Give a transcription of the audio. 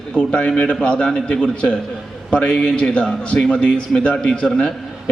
കൂട്ടായ്മയുടെ പ്രാധാന്യത്തെക്കുറിച്ച് പറയുകയും ചെയ്ത ശ്രീമതി സ്മിത ടീച്ചറിന്.